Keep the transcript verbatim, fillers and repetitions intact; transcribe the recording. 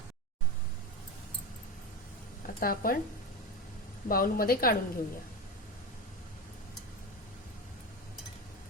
आता आपण बाउलमध्ये काढून घेऊया.